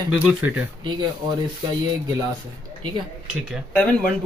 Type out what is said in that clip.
बिल्कुल फिट है, ठीक है। और इसका ये गिलास है, ठीक है, ठीक है। 7 1।